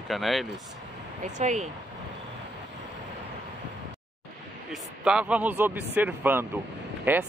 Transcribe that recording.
Né, Elis? É isso aí. Estávamos observando.